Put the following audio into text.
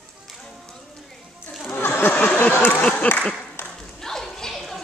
I'm hungry. No, you can't go.